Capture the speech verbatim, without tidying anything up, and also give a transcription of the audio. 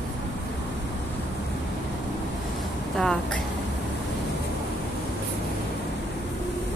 Так.